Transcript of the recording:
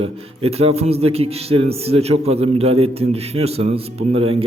Etrafınızdaki kişilerin size çok fazla müdahale ettiğini düşünüyorsanız bunları